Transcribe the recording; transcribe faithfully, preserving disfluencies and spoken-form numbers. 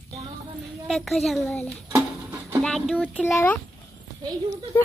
ଦେଖ ସାଙ୍ଗମାନେ, ଦାଦୁ ଉଠିଲା ବା।